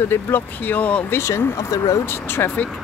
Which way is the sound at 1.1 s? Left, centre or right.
Left.